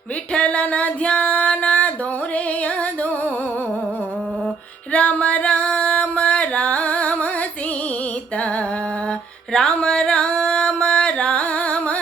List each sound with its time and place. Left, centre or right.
0.3 s female singing: left
4.9 s music: left
9.5 s music: centre